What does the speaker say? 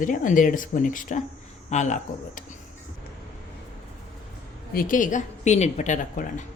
ಒಂದೆರಡು spoon extra ಹಾಲು ಹಾಕ್ಕೋಬೋದು. ಇದಕ್ಕೆ ಈಗ ಪೀನಟ್ ಬಟರ್ ಹಾಕ್ಕೊಳ್ಳೋಣ.